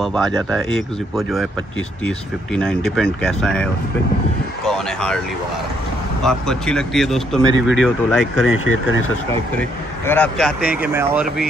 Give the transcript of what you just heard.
अब आ जाता है एक ज़िपो जो है 25, 30, 59, डिपेंड कैसा है उस पर, कौन है हार्डली वगैरह। तो आपको अच्छी लगती है दोस्तों मेरी वीडियो तो लाइक करें, शेयर करें, सब्सक्राइब करें। अगर आप चाहते हैं कि मैं और भी